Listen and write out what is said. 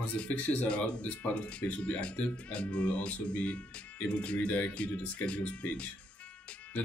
Once the fixtures are out, this part of the page will be active and will also be able to redirect you to the schedules page.